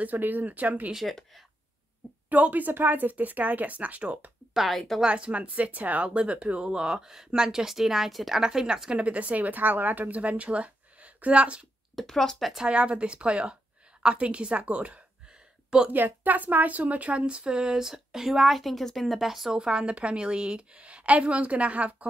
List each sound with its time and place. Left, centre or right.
0.0 s speech: right
2.2 s speech: right
4.6 s speech: centre
5.0 s speech: right; by 8.4 s centre
8.4 s a woman's voice: centre
9.0 s speech: right
11.9 s speech: centre
12.6 s speech: right
15.9 s speech: right; by 19.5 s centre
19.5 s speech: centre